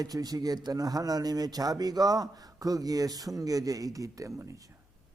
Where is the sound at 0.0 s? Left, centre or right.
Right.